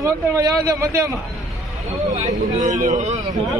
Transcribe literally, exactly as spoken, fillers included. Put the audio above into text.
મધ્યમાં.